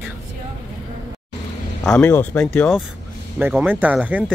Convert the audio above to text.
Amigos, 20 off, me comentan a la gente.